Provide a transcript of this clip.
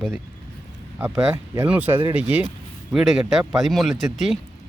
அப்போ 700 சதுரடிக்கு வீடு கட்ட 13 லட்சத்தி.